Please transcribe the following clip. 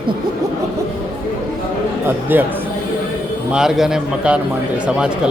અધ્યક્ષ, માર્ગ અને મકાન મંત્રી, સમાજ કલ્યાણ.